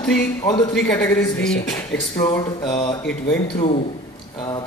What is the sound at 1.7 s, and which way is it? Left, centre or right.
Music, centre.